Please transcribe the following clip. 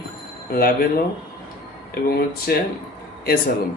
লাভেলো এবং হচ্ছে এস আলম।